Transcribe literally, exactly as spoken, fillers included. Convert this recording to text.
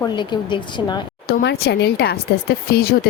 করলে কেউ দেখছে না, তোমার চ্যানেলটা আস্তে আস্তে ফ্রিজ হতে।